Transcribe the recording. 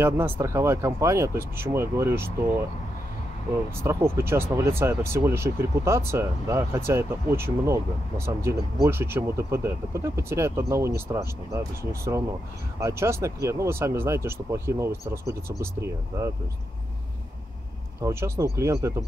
Одна страховая компания, то есть почему я говорю, что страховка частного лица — это всего лишь их репутация, да, хотя это очень много, на самом деле, больше, чем у ДПД. ДПД потеряет одного не страшно, да, то есть у них все равно. А частный клиент, ну, вы сами знаете, что плохие новости расходятся быстрее, да, то есть. А у частного клиента это